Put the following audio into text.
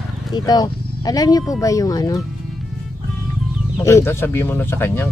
Tito, alam niyo po ba yung ano? Maganda, sabihin mo na sa kanya.